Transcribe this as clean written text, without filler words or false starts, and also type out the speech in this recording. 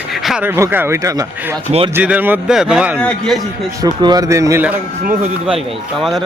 আরে বোকা, ওইটা না, মসজিদের মধ্যে তোমার শুক্রবার দিন মিলে। মুখ দিতে পারি নাই তো আমাদের।